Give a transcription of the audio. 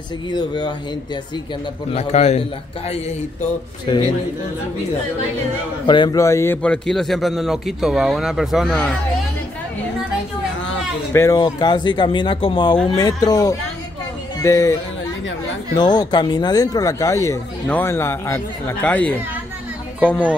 Seguido veo a gente así que anda por las calle. De las calles y todo. Sí. Vienen con su vida. Por ejemplo, ahí por el kilo siempre anda un loquito, va una persona. Pero casi camina como a un metro de... No, camina dentro de la calle, no en la calle. Como...